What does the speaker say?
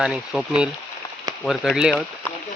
आणि स्वप्नील वर चढले आहोत.